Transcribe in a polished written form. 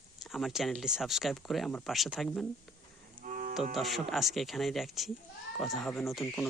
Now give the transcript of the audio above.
আমার চ্যানেলটি সাবস্ক্রাইব করে আমার পাশে থাকবেন। তো দর্শক, আজকে এখানেই রাখছি। কথা হবে নতুন কোনো।